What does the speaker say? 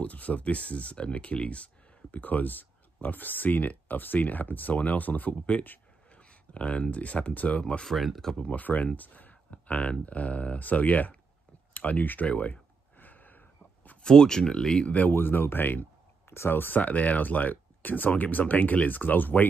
To myself, this is an Achilles, because I've seen it happen to someone else on the football pitch, and it's happened to my friend, a couple of my friends, and so yeah, I knew straight away. Fortunately, there was no pain. So I was sat there and I was like, can someone get me some painkillers? Because I was waiting.